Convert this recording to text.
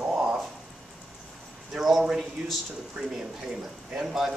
Off, they're already used to the premium payment. And by the